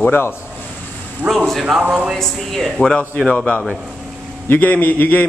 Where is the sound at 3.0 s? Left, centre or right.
Left.